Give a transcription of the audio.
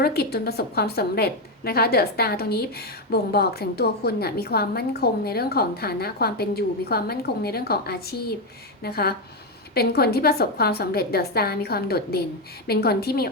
รกิจจนประสบความสำเร็จนะคะ The Star ตรงนี้บ่งบอกถึงตัวคุณน่ะมีความมั่นคงในเรื่องของฐานะความเป็นอยู่ มีความมั่นคงในเรื่องของอาชีพนะคะ เป็นคนที่ประสบความสำเร็จ The Star มีความโดดเด่น เป็นคนที่มี